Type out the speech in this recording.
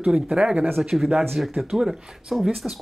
Entrega, né, as atividades de arquitetura, são vistas.